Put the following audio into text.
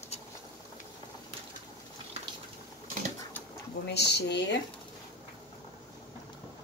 Vou mexer.